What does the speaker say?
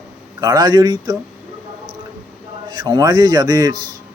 কারা জড়িত? সমাজে যাদের